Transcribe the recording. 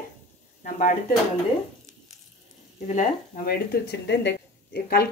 நம்ம அடுத்தது வந்து இதில் நம்ம எடுத்து வச்சுருந்த இந்த.